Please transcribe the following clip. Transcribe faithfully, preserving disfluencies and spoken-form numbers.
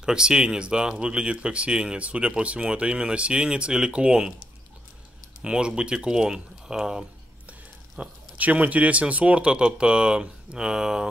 Как сеянец, да, выглядит как сеянец. Судя по всему, это именно сеянец или клон. Может быть, и клон. Чем интересен сорт этот?